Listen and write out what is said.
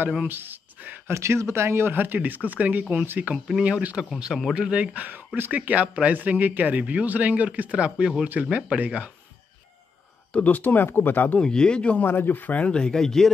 बारे में हम हर चीज़ बताएंगे और हर चीज़ डिस्कस करेंगे, कौन सी कंपनी है और इसका कौन सा मॉडल रहेगा और इसके क्या प्राइस रहेंगे, क्या रिव्यूज़ रहेंगे और किस तरह आपको ये होलसेल में पड़ेगा। तो दोस्तों मैं आपको बता दूं, ये जो हमारा जो फ़ैन रहेगा ये